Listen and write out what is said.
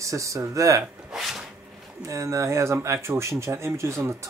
Sister there. And he has some actual Shinchan images on the